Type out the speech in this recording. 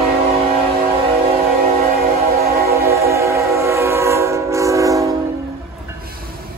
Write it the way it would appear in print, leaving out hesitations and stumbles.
(no speech)